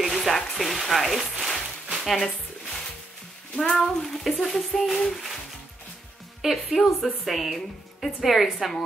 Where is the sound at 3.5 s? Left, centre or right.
Centre.